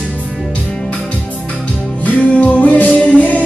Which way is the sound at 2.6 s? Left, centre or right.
Left.